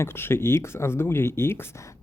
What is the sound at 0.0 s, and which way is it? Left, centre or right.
Speech, left.